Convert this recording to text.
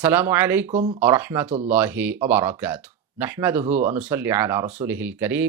আসসালামু আলাইকুম ওয়া রাহমাতুল্লাহি ওয়া বারাকাতুহু। নাহমাদুহু ওয়া নুসাল্লি আলা রাসূলিহিল কারীম।